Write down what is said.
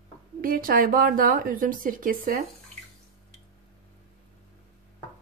1 çay bardağı üzüm sirkesi.